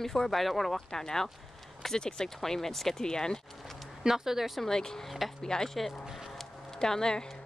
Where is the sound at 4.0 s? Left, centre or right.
Centre.